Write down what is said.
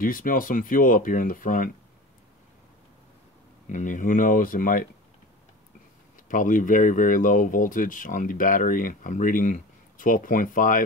Do smell some fuel up here in the front. I mean, who knows? It might, probably very, very low voltage on the battery. I'm reading 12.5.